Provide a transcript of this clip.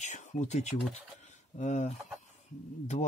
Вот эти вот два.